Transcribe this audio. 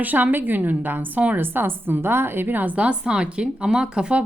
Perşembe gününden sonrası aslında biraz daha sakin ama kafa